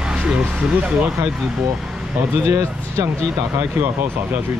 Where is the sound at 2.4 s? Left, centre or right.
Right.